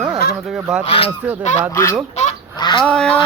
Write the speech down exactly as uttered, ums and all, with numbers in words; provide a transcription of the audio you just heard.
এখন ওদেরকে ভাত নিয়ে আসছে, ওদের ভাত দিব। আয়।